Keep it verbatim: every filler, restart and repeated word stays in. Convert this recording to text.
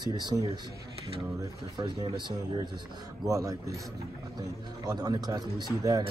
See the seniors, you know, their, their first game of the senior year, just go out like this. And I think all the underclassmen, we see that.